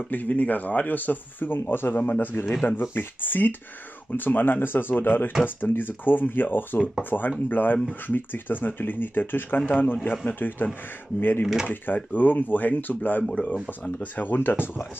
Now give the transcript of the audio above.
Wirklich weniger Radius zur Verfügung, außer wenn man das Gerät dann wirklich zieht. Und zum anderen ist das so, dadurch, dass dann diese Kurven hier auch so vorhanden bleiben, schmiegt sich das natürlich nicht der Tischkante an und ihr habt natürlich dann mehr die Möglichkeit, irgendwo hängen zu bleiben oder irgendwas anderes herunterzureißen.